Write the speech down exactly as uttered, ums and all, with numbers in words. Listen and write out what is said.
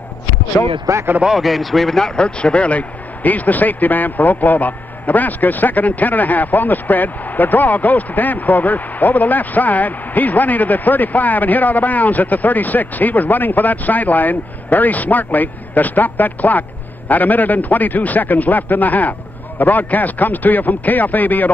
So he is back in the ball game, so he was not hurt severely. He's the safety man for Oklahoma. Nebraska second and ten and a half on the spread. The draw goes to Damkroger over the left side. He's running to the thirty-five and hit out of bounds at the thirty-six. He was running for that sideline very smartly to stop that clock at a minute and twenty-two seconds left in the half. The broadcast comes to you from K F A B at